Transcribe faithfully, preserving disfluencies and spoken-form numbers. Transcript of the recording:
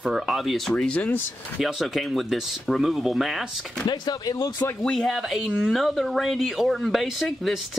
For obvious reasons. He also came with this removable mask. Next up, it looks like we have another Randy Orton basic. This